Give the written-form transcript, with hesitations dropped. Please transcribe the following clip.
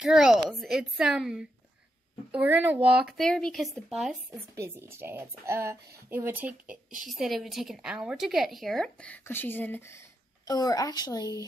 Girls, it's, we're gonna walk there because the bus is busy today. It would take, she said it would take an hour to get here because she's in, or actually,